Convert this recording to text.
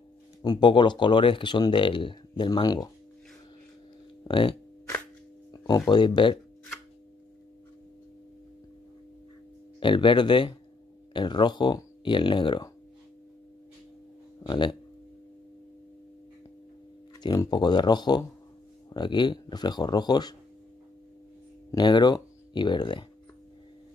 Un poco los colores que son del mango, ¿eh? Como podéis ver, el verde, el rojo y el negro, ¿vale? Tiene un poco de rojo por aquí, reflejos rojos, negro y verde.